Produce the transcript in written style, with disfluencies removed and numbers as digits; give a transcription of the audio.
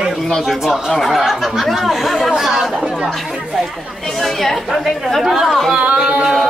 中山水科，因為。有邊個？